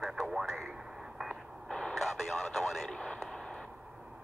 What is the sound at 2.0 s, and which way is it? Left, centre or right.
Radio, centre.